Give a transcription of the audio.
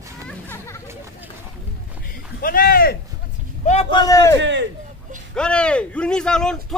པ་ལེ། ཨོ་པ་ལེ། ག་རེ་ཡུལ་མི་ས་ལོན་ཐོ།